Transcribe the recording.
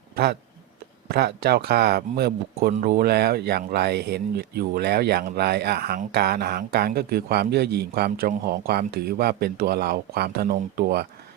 พระเจ้าข้าเมื่อบุคคลรู้แล้วอย่างไรเห็นอยู่แล้วอย่างไรอหังการอหังการก็คือความเย่อหยิ่งความจองหองความถือว่าเป็นตัวเราความทะนงตัว